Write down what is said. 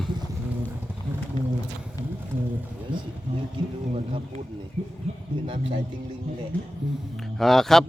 เดี๋ยวกินดูก่อนครับปุ้นนี่ คือน้ำใสติ้งลิงเลย ครับ